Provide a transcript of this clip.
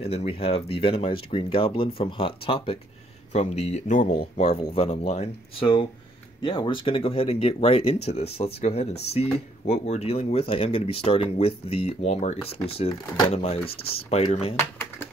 And then we have the Venomized Green Goblin from Hot Topic from the normal Marvel Venom line. So yeah, we're just going to go ahead and get right into this. Let's go ahead and see what we're dealing with. I am going to be starting with the Walmart exclusive Venomized Spider-Man.